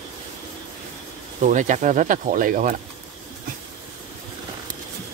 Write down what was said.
Tổ này chắc là rất là khó lấy các bạn ạ.